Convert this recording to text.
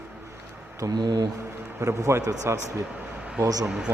Тому перебувайте в Царстві Божому.